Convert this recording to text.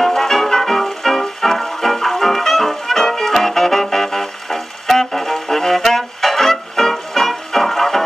(no speech)